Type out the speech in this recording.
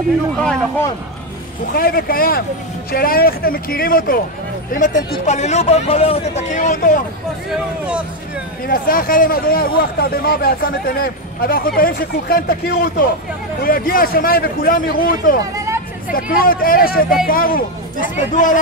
הוא חי, נכון. הוא חי וקיים. שאלה איך אתם מכירים אותו. אם אתם תתפללו בכל יום אתם תכירו אותו. כי נסך עליהם אדוני רוח תרדמה ועצם את עיניהם. אבל אנחנו מתפללים שכולכם תכירו אותו. הוא יגיע השמיים וכולם יראו אותו. תסתכלו את אלה שדקרו, תספדו עליו.